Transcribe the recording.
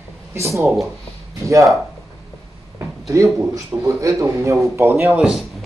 И снова я требую, чтобы это у меня выполнялось.